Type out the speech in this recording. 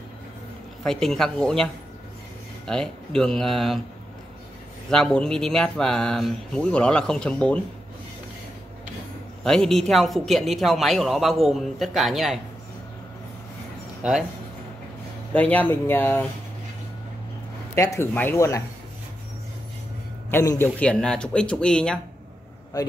Phay tinh khắc gỗ nhá. Đấy, đường dao 4 mm và mũi của nó là 0.4. Đấy thì đi theo phụ kiện đi theo máy của nó bao gồm tất cả như này. Đấy. Đây nhá, mình test thử máy luôn này. Đây mình điều khiển trục X trục Y nhá. Đây.